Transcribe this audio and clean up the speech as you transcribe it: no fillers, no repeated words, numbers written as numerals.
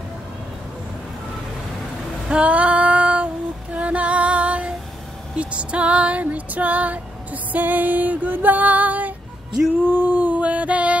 How can I, each time I try to say goodbye, you were there.